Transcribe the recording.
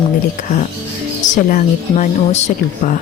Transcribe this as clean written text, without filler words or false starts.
Nilikha, sa langit man o sa lupa.